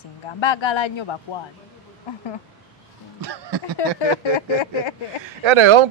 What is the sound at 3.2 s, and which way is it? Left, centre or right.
Speech, right.